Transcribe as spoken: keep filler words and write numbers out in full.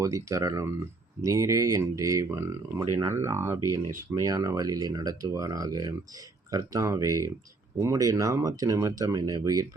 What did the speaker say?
போதித்தருளும். நீரே என் தேவன். உம்முடைய நல்ல ஆவி என்னை செம்மையான வழியிலே நடத்துவாராக. கர்த்தாவே, உம்முடைய நாமத்து நிமித்தம் என்னை உயிர்.